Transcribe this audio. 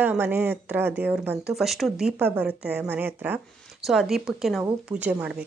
ಮನೆ ಹತ್ರ ದೇವ್ರು ಬಂತು. ಫಸ್ಟು ದೀಪ ಬರುತ್ತೆ ಮನೆ ಹತ್ರ. ಸೊ ಆ ದೀಪಕ್ಕೆ ನಾವು ಪೂಜೆ ಮಾಡಬೇಕು.